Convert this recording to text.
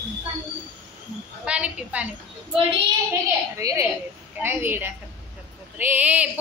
पाणी पी, पाणी पी. गोल्डी, हे घे. अरे रे रे, काय वेड्यासारखं करतात रे.